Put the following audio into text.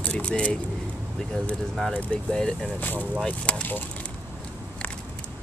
Pretty big because it is not a big bait and it's on light tackle.